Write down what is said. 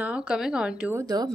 Now coming on to the